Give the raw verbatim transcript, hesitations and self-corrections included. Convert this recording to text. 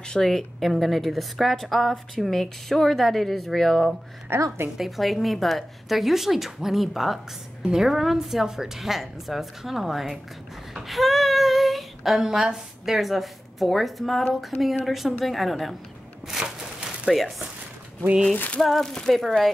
Actually, I'm gonna do the scratch off to make sure that it is real. I don't think they played me, but they're usually twenty bucks. And they were on sale for ten, so I was kinda like, hi. Unless there's a fourth model coming out or something, I don't know. But yes, we love Vaporite.